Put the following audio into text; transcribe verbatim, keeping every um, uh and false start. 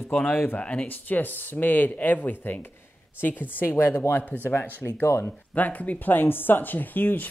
Gone over and it's just smeared everything. So you can see where the wipers have actually gone. That could be playing such a huge